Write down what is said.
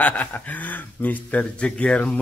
Mister Jeger.